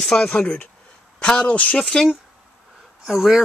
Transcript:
500. Paddle shifting, a rare